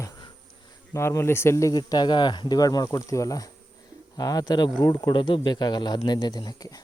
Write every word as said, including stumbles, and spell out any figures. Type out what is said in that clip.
Normally ಸೆಲ್ಲಿಗಿಟ್ಟಾಗ divide ಮಾಡಿಕೊಡ್ತೀವಲ್ಲ, ಆ ಥರ brood ಕೊಡೋದು ಬೇಕಾಗಲ್ಲ ಹದಿನೈದನೇ ದಿನಕ್ಕೆ.